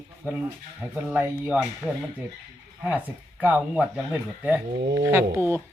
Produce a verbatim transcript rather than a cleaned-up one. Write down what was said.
เพิ่นให้เพิ่นไล่ย้อนเพื่อนมันจะห้าสิบเก้างวดยังไม่หลุดเด้ โอ้ ค่ะปู